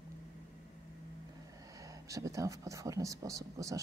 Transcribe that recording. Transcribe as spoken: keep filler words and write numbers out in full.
Żeby tam w potworny sposób go